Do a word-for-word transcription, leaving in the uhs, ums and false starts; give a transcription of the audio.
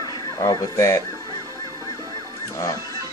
uh, with that. Um,